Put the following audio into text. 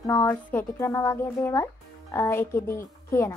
Notes, කෙටි ක්‍රම වගේ දේවල් ඒකෙදි කියනවා.